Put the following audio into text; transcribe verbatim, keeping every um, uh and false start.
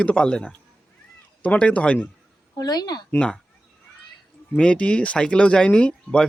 কিন্তু পারলে না, তোমারটা কিন্তু হয়নি। হলোই না। না, মেয়েটি সাইকেলেও যায়নি, বয়।